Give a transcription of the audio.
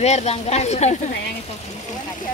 Ver, dan ganas.